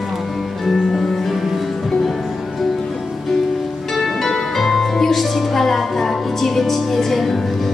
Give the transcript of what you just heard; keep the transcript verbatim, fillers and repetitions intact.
Już ci dwa lata i dziewięć niedziel.